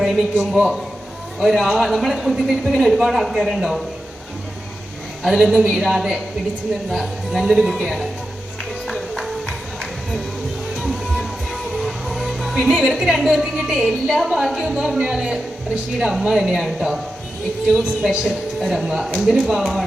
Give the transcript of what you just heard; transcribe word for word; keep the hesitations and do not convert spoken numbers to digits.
പ്രേമിക്കുമ്പോൾ ഒരാ നമ്മളെ കുത്തിത്തിരിപ്പിങ്ങനെ ഒരുപാട് ആൾക്കാരുണ്ടാവും. അതിലൊന്നും വീഴാതെ പിടിച്ചു നിന്ന നല്ലൊരു കുട്ടിയാണ്. പിന്നെ ഇവർക്ക് രണ്ടുപേർക്കും കിട്ടിയ എല്ലാ ഭാഗ്യവും എന്ന് പറഞ്ഞാല് ഋഷിയുടെ അമ്മ തന്നെയാണ് കേട്ടോ. ഏറ്റവും സ്പെഷ്യൽ ഒരമ്മ. എന്തൊരു പാവമാണ്.